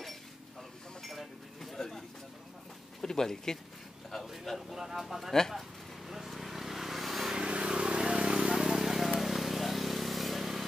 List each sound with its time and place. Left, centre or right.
1.0 s a sound: centre
1.8 s a sound: centre
3.0 s speech: centre
4.6 s speech: centre
5.5 s vehicle: centre
7.3 s vehicle: right
8.5 s vehicle: centre